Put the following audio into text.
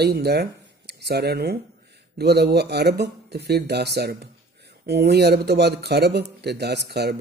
ہی ہوندا ہے ساریاں نوں۔ بعد آؤ گا ارب تے فیر 10 ارب، اوویں ہی ارب توں بعد کھرب تے 10 کھرب۔